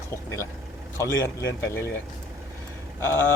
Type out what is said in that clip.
6นี่แหละเขาเลื่อนเลื่อนไปเรื่อยๆ